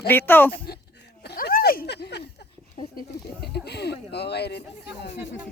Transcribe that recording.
Dito. Okay rin.